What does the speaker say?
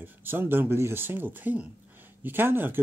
Some don't believe a single thing. You can have good.